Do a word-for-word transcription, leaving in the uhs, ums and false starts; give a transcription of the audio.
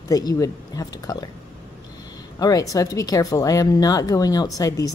that you would have to color. All right, so I have to be careful. I am not going outside these